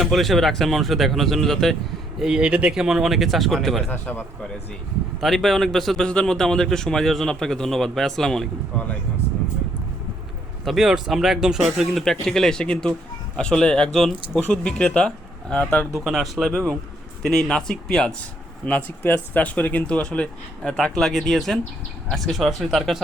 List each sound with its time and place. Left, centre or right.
0.0 s speech: centre
2.1 s speech: centre
3.8 s speech: left
5.2 s speech: centre
8.7 s speech: centre
10.7 s speech: centre
16.0 s speech: centre
18.6 s speech: centre